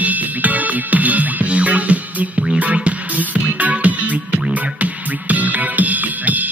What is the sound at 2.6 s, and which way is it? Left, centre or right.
Music, right.